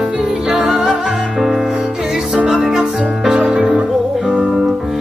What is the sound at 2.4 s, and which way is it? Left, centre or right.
Music, centre.